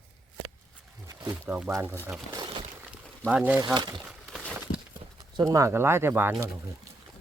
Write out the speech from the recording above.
นี่ดอกบานเพิ่นครับ บานใหญ่ครับ ส่วนมากก็หลายแต่บานเนาะน้องเพิ่น